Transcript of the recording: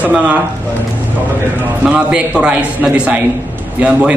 Sa mga vectorized na design. Yan, buhay.